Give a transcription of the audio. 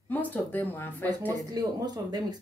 Most of them were affected. But most of them.